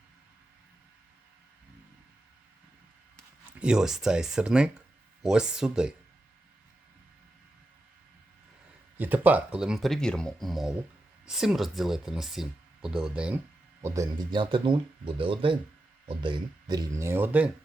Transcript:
І ось цей сірник ось сюди. І тепер, коли ми перевіримо умову, 7 розділити на 7 буде 1, 1 відняти 0 буде 1, 1 дорівнює 1.